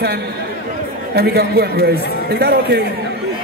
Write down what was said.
And we can go and rest. Is that okay?